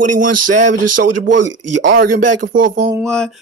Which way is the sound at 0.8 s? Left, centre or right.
Right.